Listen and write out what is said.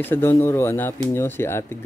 Sa Don Oro, hanapin nyo si Ate.